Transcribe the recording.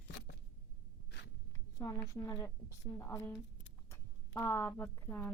Sonra şunları ikisini de alayım. Aa, bakın.